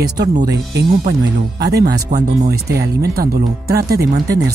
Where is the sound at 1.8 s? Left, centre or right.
Right.